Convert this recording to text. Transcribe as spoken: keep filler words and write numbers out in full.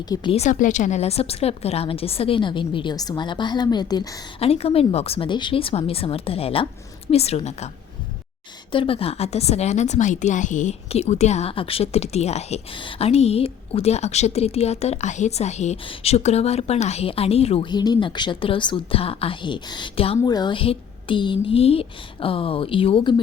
की प्लीज आपल्या चॅनलला सबस्क्राईब करा, म्हणजे सगळे नवीन व्हिडिओज तुम्हाला पाहायला मिळतील आणि कमेंट बॉक्समध्ये श्री स्वामी समर्थ लिहायला विसरू नका. तर बघा, आता सगळ्यांनाच माहिती आहे की उद्या अक्षयतृतीया आहे आणि उद्या अक्षयतृतीया तर आहेच आहे, शुक्रवार पण आहे आणि रोहिणी नक्षत्रसुद्धा आहे. त्यामुळं हे तिन्ही योग.